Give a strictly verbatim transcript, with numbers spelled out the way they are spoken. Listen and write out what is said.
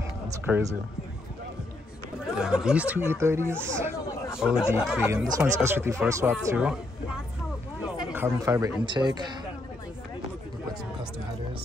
That's crazy. Yeah, these two E thirties, O D clean. This one's S fifty-four swap too. Carbon fiber intake. Look like some custom headers.